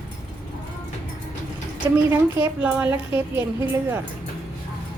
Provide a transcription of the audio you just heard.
จะมีทั้งเครปร้อนและเครปเย็นให้เลือก